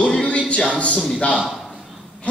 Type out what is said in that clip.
연루 있지 않습니다.